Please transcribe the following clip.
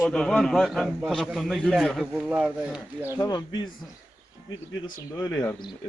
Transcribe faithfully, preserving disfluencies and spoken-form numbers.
Da var da hani bir taraftan da gülüyor. Buralarda yani. Tamam, biz bir, bir kısımda öyle yardım.